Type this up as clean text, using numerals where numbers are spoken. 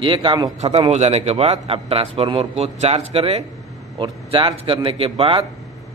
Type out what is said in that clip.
ये काम ख़त्म हो जाने के बाद आप ट्रांसफार्मर को चार्ज करें और चार्ज करने के बाद।